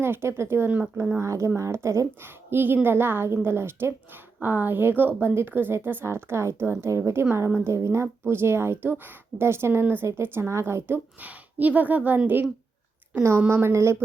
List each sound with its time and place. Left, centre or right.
0.0 s a woman's voice: right
0.7 s a woman's voice: right
1.2 s a woman's voice: right
2.2 s a woman's voice: right
13.5 s a woman's voice: right